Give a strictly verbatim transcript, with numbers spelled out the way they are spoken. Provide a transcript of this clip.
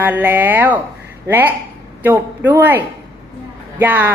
แล้ว และจบด้วย ยา